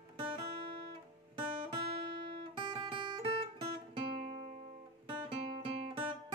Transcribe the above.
(no speech)